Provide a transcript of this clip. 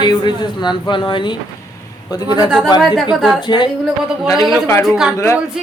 উঠেছে, স্নান ফান হয়নি। ওদিকে দেখো পারদীপ কি করছে, দাড়িগুলো কাটবো বন্ধুরা।